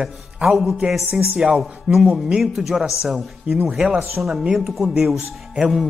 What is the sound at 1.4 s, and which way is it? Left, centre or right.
A man's voice, centre.